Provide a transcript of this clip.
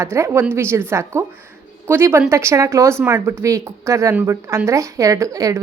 ಆದರೆ ಒಂದು ವಿಜಿಲ್ ಸಾಕು. ಕುದಿ ಬಂದ ತಕ್ಷಣ ಕ್ಲೋಸ್ ಮಾಡಿಬಿಟ್ವಿ ಕುಕ್ಕರ್ ಅಂದ್ಬಿಟ್ಟು ಅಂದರೆ ಎರಡು ಎರಡು.